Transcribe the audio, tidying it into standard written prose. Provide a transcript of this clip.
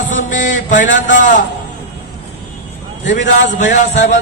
मी पहिल्यांदा देवीदास भैया साहेबां.